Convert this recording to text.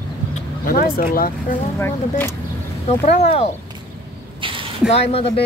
Manda no celular. Pra lá, manda beijo. Não, pra lá, ó. Vai, manda beijo.